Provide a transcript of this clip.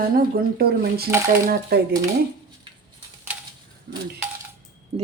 ನಾನು ಗುಂಟೂರು ಮೆಣಸಿನಕಾಯಿನ ಹಾಕ್ತಾಯಿದ್ದೀನಿ ನೋಡಿ.